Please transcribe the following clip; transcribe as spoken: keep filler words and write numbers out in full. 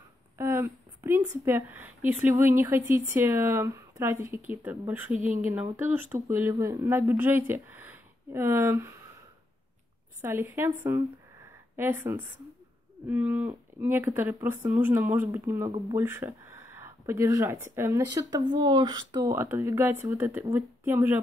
Э, в принципе, если вы не хотите тратить какие-то большие деньги на вот эту штуку, или вы на бюджете, э, Sally Hansen, Essence, некоторые просто нужно, может быть, немного больше подержать. Э, насчет того, что отодвигать вот это вот тем же.